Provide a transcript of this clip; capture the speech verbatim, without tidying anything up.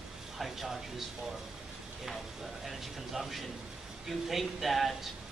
high charges for, you know, uh, energy consumption. Do you think that